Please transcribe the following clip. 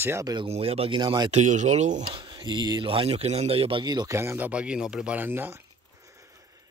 Sea, pero como ya para aquí nada más estoy yo solo y los años que no he andado yo para aquí, los que han andado para aquí no preparan nada.